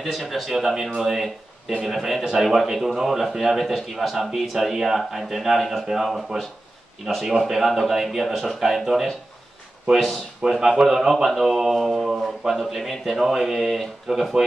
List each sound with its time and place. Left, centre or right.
0.0 s a man's voice: centre